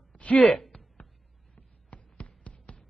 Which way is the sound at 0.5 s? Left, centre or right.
Centre.